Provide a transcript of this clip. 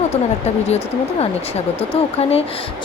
নতুন আর একটা ভিডিওতে তোমাদের অনেক স্বাগত। তো ওখানে